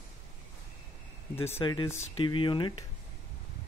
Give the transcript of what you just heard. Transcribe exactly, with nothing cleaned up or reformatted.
This side is T V unit.